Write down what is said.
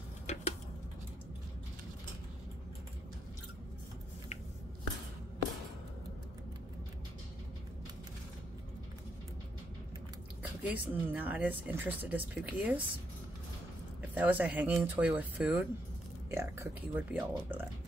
Cookie's not as interested as Pookie is. If that was a hanging toy with food, yeah, Cookie would be all over that.